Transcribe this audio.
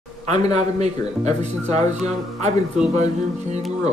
I'm an avid maker, and ever since I was young, I've been filled by a dream of changing the world.